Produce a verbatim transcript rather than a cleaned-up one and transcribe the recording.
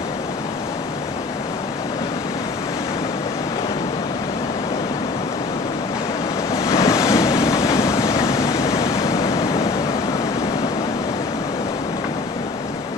(no speech)